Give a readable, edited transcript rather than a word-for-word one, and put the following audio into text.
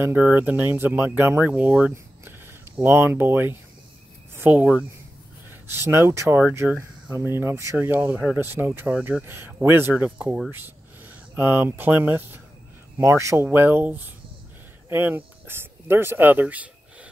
Under the names of Montgomery Ward, Lawnboy, Ford, Snow Charger. I mean, I'm sure y'all have heard of Snow Charger. Wizard, of course. Plymouth, Marshall Wells, and there's others.